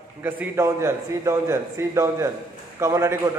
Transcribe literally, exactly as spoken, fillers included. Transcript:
ఇంకా seat down చేయాలి, seat down చేయాలి, సీట్ డౌన్ చేయాలి. Come on, ready, go.